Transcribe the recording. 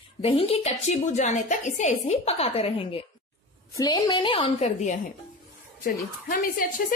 दही की कच्ची बू जाने तक इसे ऐसे ही पकाते रहेंगे। फ्लेम मैंने ऑन कर दिया है। चलिए हम इसे अच्छे से